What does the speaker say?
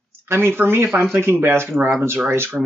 I mean, for me, if I'm thinking Baskin Robbins or ice cream,